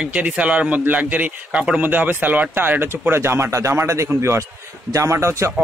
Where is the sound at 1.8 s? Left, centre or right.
Right.